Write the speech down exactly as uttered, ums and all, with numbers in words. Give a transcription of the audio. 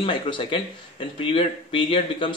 Microsecond and period period becomes.